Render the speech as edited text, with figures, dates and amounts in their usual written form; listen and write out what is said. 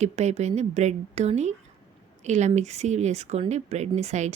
Skip అయిపోయింది. బ్రెడ్తోని ఇలా mixie చేసుకోండి. బ్రెడ్ని సైడ్.